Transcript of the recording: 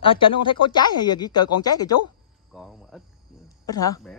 À, trên nó con thấy có trái hay gì còn trái kìa chú? Còn mà ít. Ít hả?